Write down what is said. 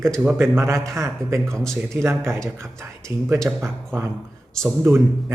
ก็ถือว่าเป็นมลธาตุหรือเป็นของเสียที่ร่างกายจะขับถ่ายทิ้ง เพื่อจะปรับความสมดุล